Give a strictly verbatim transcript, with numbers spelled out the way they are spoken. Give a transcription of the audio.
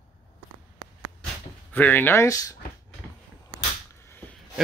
Very nice.